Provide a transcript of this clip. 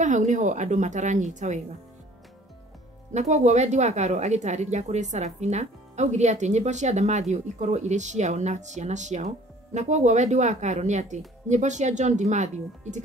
Hau niho andũ mataranyita wega. Na kwoguo wendi wa Karo agĩtarĩria kũrĩ Sarafina augire atĩ nyĩmbo cia Damathew ikorwo irĩ ciao na ciana ciao, na kwoguo wendi wa Karo nĩ atĩ nyĩmbo cia John Demathew.